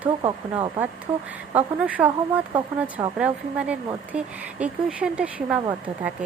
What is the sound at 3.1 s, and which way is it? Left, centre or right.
Speech, centre.